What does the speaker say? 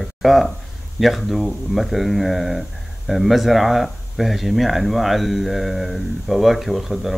الشركاء ياخذوا مثلا مزرعة فيها جميع أنواع الفواكه والخضروات.